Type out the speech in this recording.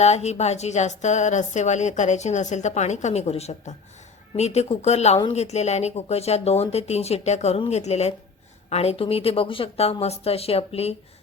ही भाजी जास्त रस्सेवाली करायची नसेल तर पाणी कमी करू शकता. मी इथे कुकर लावून घेतलेला आहे आणि कुकरच्या 2 ते 3 शिट्ट्या करून घेतलेल्या आहेत. आणि तुम्ही इथे बघू शकता, मस्त अशी आपली.